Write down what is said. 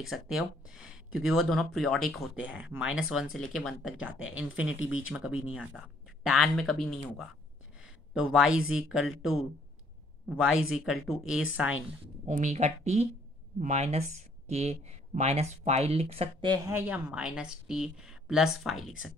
लिख सकते हो, क्योंकि वो दोनों पीरियोडिक होते हैं, -1 से लेके 1 तक जाते हैं, इन्फिनिटी बीच में कभी नहीं आता, टैन में कभी नहीं होगा। तो y is equal to a sine omega t minus k minus phi लिख सकते हैं या minus T plus phi लिख सकते हैं।